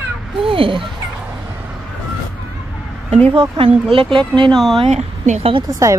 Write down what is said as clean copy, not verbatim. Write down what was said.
นี่ อันนี้พวกพันธุ์เล็กๆน้อยๆนี่เขาก็จะใส่